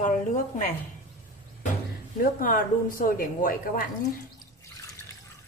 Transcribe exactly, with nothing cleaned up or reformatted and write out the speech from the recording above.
Cho nước này, nước đun sôi để nguội các bạn nhé.